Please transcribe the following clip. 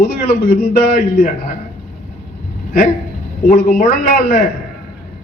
முதுகெலும்பு இருந்தா இல்லையாடா? உங்களுக்கு முழங்கால.